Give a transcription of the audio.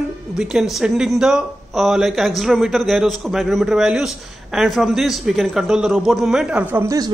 We can send in the like accelerometer, gyroscope, magnetometer values, and from this we can control the robot movement, and from this